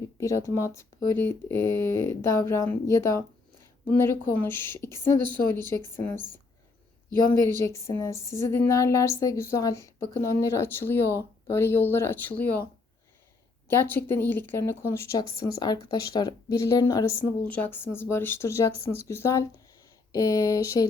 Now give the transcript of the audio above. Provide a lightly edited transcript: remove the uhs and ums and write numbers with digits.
Bir adım at, böyle davran ya da bunları konuş. İkisini de söyleyeceksiniz. Yön vereceksiniz. Sizi dinlerlerse güzel. Bakın önleri açılıyor. Böyle yolları açılıyor. Gerçekten iyiliklerine konuşacaksınız arkadaşlar. Birilerinin arasını bulacaksınız, barıştıracaksınız. Güzel şeyler.